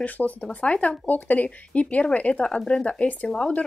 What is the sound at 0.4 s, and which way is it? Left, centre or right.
Speech, left.